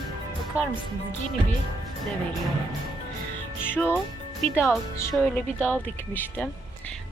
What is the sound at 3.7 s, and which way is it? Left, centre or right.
Speech, centre.